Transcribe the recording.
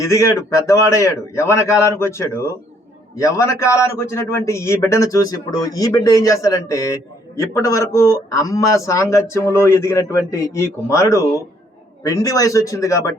ఎదిగాడు, పెద్దవాడయ్యాడు, యవ్వన కాలానికి వచ్చాడు. యవ్వన కాలానికి వచ్చినటువంటి ఈ బిడ్డను చూసి ఇప్పుడు ఈ బిడ్డ ఏం చేస్తాడంటే, ఇప్పటి వరకు అమ్మ సాంగత్యంలో ఎదిగినటువంటి ఈ కుమారుడు పెండ్లి వయసు వచ్చింది కాబట్టి.